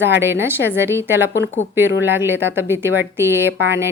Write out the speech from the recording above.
झाड आहे ना शेजारी, त्याला पण खूप पेरू लागलेत. आता भीती वाटते पाण्या.